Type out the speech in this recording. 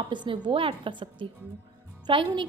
आप इसमें वो ऐड कर सकते हो। फ्राई होने।